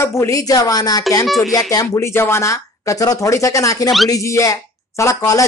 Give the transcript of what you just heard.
ભૂલી જવાના. કેમ ચોડિયા, કેમ ભૂલી જવાના? કચરો થોડી છે કે નાખીને ભૂલી જઈએ? સાલા કોલેજ.